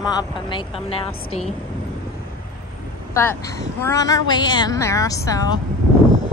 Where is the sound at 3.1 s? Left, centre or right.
Centre.